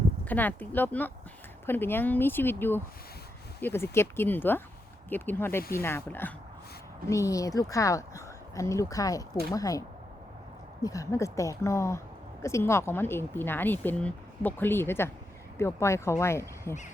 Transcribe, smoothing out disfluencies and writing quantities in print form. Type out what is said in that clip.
ขนาดติดลบเนาะเพิ่นก็ยังมีชีวิตอยู่ เดี๋ยวก็สิเก็บกินตัว เก็บกินฮอดได้ปีหน้าพุ่นละ นี่ลูกค้า อันนี้ลูกค้าปลูกมาให้ นี่ค่ะ มันก็แตกหนอ ก็สิงอกของมันเองปีหน้าอันนี้เป็นบรอกโคลีก็จ้ะเปรียวปล่อยเขาไว้นี่